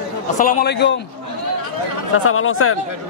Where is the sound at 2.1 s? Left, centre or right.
Left.